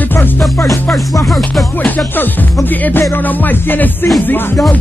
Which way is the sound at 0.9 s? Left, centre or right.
Centre.